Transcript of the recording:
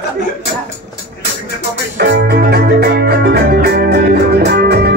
(no speech)